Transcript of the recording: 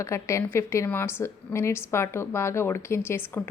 ఒక 10-15 మినిట్స్ పాటు బాగా ఉడికించేసుకుంటున్నాను.